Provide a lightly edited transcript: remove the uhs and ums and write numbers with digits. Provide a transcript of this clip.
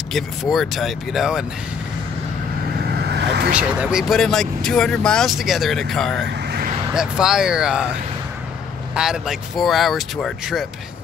Give it forward type, you know, and I appreciate that. We put in like 200 miles together in a car. That fire added like 4 hours to our trip.